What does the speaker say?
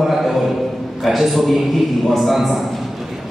Ori că acest obiectiv din Constanța.